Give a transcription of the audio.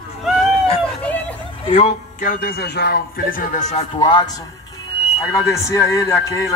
Eu quero desejar um feliz aniversário para o Adson, agradecer a ele e a Keila.